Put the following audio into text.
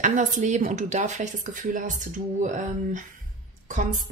Anders leben und du da vielleicht das Gefühl hast, du kommst